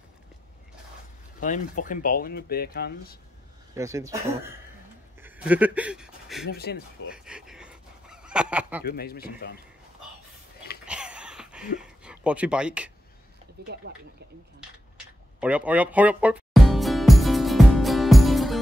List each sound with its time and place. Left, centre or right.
1.4 s speech: left
3.7 s speech: centre
6.5 s speech: left
7.1 s fowl: centre
8.8 s speech: left
10.9 s a sound: centre
11.8 s speech: centre
15.4 s music: centre